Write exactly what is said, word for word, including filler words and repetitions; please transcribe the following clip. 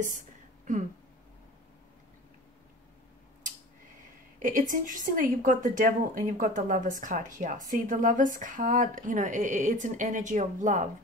It's interesting that you've got the Devil and you've got the Lovers card here. See, the Lovers card, you know, it's an energy of love.